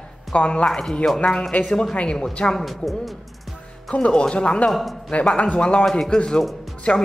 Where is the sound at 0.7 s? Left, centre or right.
Centre.